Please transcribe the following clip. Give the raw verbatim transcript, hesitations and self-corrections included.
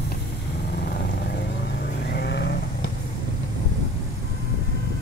(no speech)